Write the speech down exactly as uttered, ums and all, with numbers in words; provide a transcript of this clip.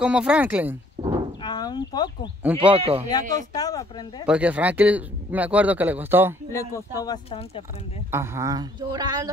como Franklin? Ah, un poco. Un poco. Le ha costado aprender. Porque Franklin, me acuerdo que le costó. Le costó bastante aprender. Ajá. Llorando.